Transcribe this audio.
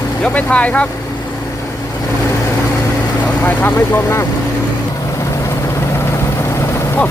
เดี๋ยวไปถ่ายครับ เดี๋ยวถ่ายทำให้ชมนะ โอ้